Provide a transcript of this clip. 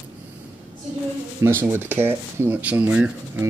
Messing with the cat. He went somewhere.